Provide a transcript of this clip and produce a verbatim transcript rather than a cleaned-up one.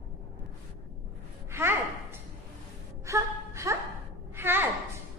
Hat. H, H, hat.